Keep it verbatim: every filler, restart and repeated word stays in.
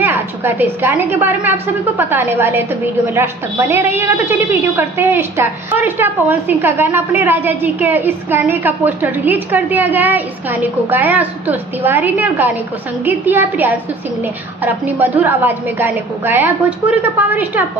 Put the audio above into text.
आ चुका है। तो इस गाने के बारे में आप सभी को बताने वाले हैं, तो वीडियो में लास्ट तक बने रहिएगा। तो चलिए वीडियो करते हैं स्टार्ट। और स्टार पवन सिंह का गाना अपने राजा जी के इस गाने का पोस्टर रिलीज कर दिया गया है। इस गाने को गाया आशुतोष तिवारी ने और गाने को संगीत दिया प्रियांशु सिंह ने और अपनी मधुर आवाज में गाने को गाया भोजपुरी का पावर स्टार।